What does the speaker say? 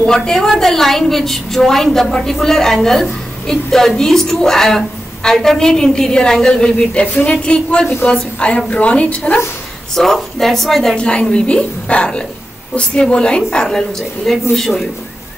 Whatever the line which joined the particular angle, these two alternate interior angle will be definitely equal because I have drawn it, है ना? So that's why that line will be parallel. उसलिए वो line parallel हो जाएगी. Let me show you.